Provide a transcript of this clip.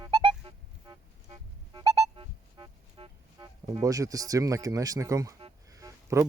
Бачите, з цим накінечником.